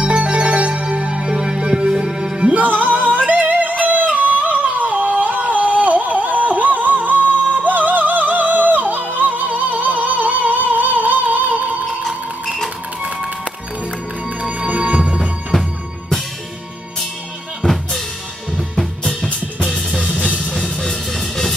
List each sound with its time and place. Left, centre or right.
0.0 s music: right
2.5 s music: right
14.4 s music: right
17.6 s drum kit: centre
19.6 s music: centre
20.2 s music: right
20.5 s music: centre